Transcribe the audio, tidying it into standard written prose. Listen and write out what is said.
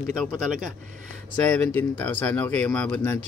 Bitaw pa talaga. 17,000. Okay, umabot ng